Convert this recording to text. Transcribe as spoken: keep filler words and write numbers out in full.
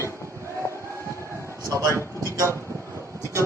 সবাই প্রতিজ্ঞা প্রতিজ্ঞা।